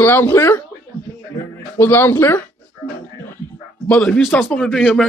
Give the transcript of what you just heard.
Loud and clear? Was loud and clear? Mother, if you stop smoking and drinking, he'll marry.